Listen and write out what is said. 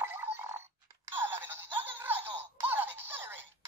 A la velocidad del rayo. ¡Hora de Accelerate!